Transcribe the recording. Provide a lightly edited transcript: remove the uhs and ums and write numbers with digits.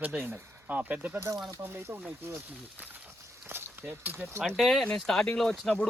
పెద్ద ఉన్నాయి. పెద్ద పెద్ద వానపాములు అయితే ఉన్నాయి, చూడవచ్చు మీరు. చెట్టు చెట్టు. అంటే నేను స్టార్టింగ్ లో వచ్చినప్పుడు.